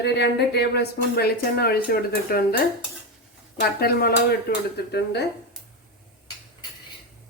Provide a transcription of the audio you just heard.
ഒരു 2 table spoon വെളിച്ചെണ്ണ ഒഴിച്ചു കൊടുത്തിട്ടുണ്ട്. വറ്റൽമുളക് ഇട്ട് കൊടുത്തിട്ടുണ്ട്.